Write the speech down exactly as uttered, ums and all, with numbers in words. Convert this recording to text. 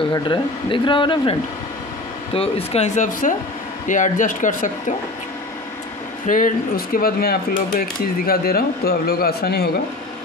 घट रहा है, देख रहा हो ना फ्रेंड। तो इसका हिसाब से ये एडजस्ट कर सकते हो फ्रेंड। उसके बाद मैं आप लोगों को एक चीज़ दिखा दे रहा हूँ तो आप लोगों को आसानी होगा।